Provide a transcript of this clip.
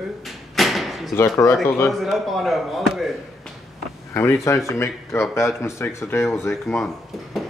Is that correct, Jose? Close it up on them, all of it. How many times do you make batch mistakes a day, Jose? Come on.